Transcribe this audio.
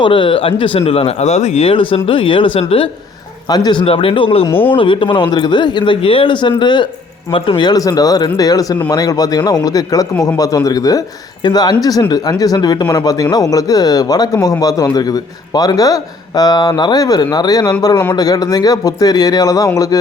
ஒரு 5 சென்ட் இல்லான, அதாவது 7 send 7 send 5 send அப்படின்ட்டு உங்களுக்கு 3 வீட்டு மனை வந்திருக்குது. இந்த 7 சென்ட் மற்றும் 7 சென்ட், அதாவது 2 7 சென்ட் மனைகள் பார்த்தீங்கன்னா உங்களுக்கு கிழக்கு முகம் பார்த்து வந்திருக்குது. இந்த 5 சென்ட் வீட்டு மனை பார்த்தீங்கன்னா உங்களுக்கு வடக்கு முகம் பார்த்து வந்திருக்குது. பாருங்கள், நிறைய பேர், நிறைய நண்பர்கள் நம்மகிட்ட கேட்டிருந்தீங்க. புத்தேரி ஏரியாவில் தான் உங்களுக்கு.